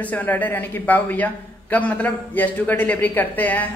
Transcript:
7 rider यानी कि बाबू भैया कब मतलब S2 का डिलीवरी करते हैं।